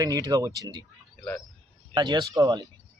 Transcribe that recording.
నీట్గా వచ్చింది. ఇలా ఇలా చేసుకోవాలి.